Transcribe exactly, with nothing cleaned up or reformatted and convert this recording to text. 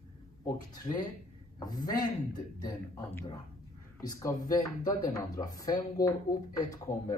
Och tre, vänd den andra. Vi ska vända den andra. Fem går upp, ett kommer.